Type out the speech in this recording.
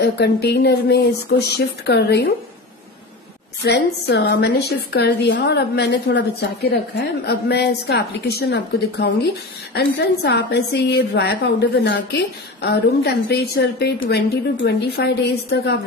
Container में इसको shift कर रही हूँ। फ्रेंड्स, मैंने शिफ्ट कर दिया और अब मैंने थोड़ा बचा के रखा है। अब मैं इसका एप्लीकेशन आपको दिखाऊंगी। एंड फ्रेंड्स, आप ऐसे ये ड्राई पाउडर बना के रूम टेम्परेचर पे 20 to 25 days तक आप